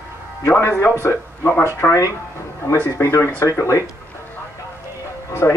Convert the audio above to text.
John has the opposite, not much training, unless he's been doing it secretly. So